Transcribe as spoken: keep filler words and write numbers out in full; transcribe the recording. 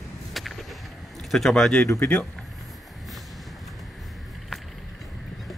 Kita coba aja hidupin yuk.